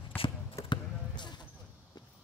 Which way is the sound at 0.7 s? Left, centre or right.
Left.